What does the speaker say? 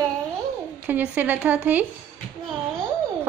Can you see letter T?